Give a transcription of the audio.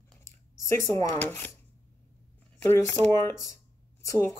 Six of Wands, Three of Swords, Two of